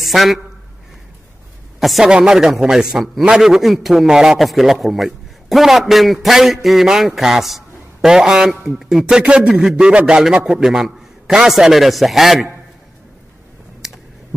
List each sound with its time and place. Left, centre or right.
0.0 s a man's voice: centre
1.8 s a man's voice: centre
2.0 s a man's voice: centre
9.0 s a man's voice: centre